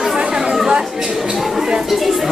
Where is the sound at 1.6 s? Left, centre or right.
Right.